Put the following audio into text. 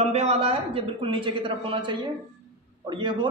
लंबे वाला है ये बिल्कुल नीचे की तरफ होना चाहिए और ये होल।